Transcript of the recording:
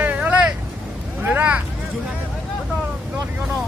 Ole. Bener. Betul, keluar di kono.